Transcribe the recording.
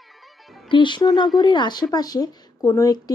কৃষ্ণনগরের আশেপাশে কোনো একটি।